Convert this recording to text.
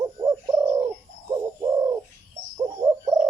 (no speech)